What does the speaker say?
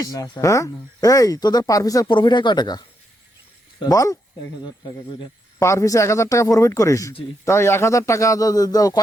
হ্যাঁ, এই তোদের পার পিসের প্রফিট হয় কয় টাকা বল? 1000 টাকা করে। পার পিসে 1000 টাকা প্রফিট করিস? তাই 1000 টাকা।